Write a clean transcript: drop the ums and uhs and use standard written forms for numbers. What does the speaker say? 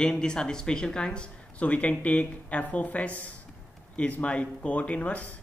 Again, these are the special kinds. So we can take f of s is my cot inverse.